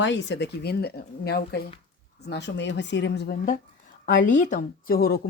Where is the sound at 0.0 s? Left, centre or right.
Left.